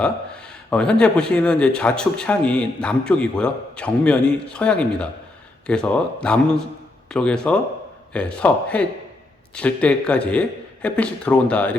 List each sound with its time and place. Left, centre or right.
0.0 s speech: centre